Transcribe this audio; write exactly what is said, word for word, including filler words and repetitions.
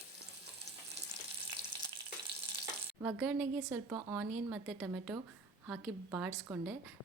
ಒಗ್ಗರಣೆಗೆ ಸ್ವಲ್ಪ ಆನಿಯನ್ ಮತ್ತು ಟೊಮೆಟೊ ಹಾಕಿ ಬಾಡಿಸ್ಕೊಂಡೆ.